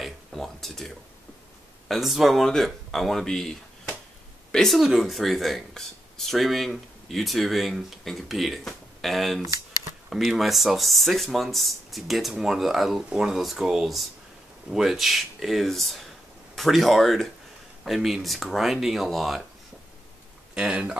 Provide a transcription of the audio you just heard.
Want to do. And this is what I want to do. I want to be basically doing three things: streaming, YouTubing, and competing. And I'm giving myself 6 months to get to one of those goals, which is pretty hard. It means grinding a lot. And